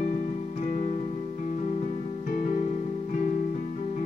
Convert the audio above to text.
(no speech)